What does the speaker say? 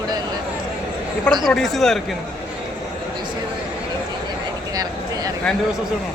കൂടെ നിന്ന്. ഈ പടം പ്രൊഡ്യൂസ് ചെയ്ത് ആരൊക്കെയാണ്? പ്രൊഡ്യൂസ് ചെയ്ത് എനിക്ക് കറക്റ്റ് അറിയാം. ആൻഡ്രൂ.